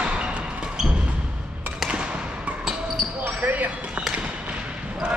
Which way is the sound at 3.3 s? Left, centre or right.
Right.